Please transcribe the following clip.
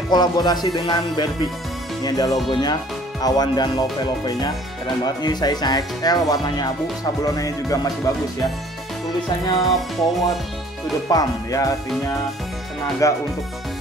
Kolaborasi dengan Barbie. Ini ada logonya, awan dan love-love-nya keren banget. Ini size-nya XL, warnanya abu, sablonnya juga masih bagus ya. Tulisannya power to the pump ya, artinya tenaga untuk.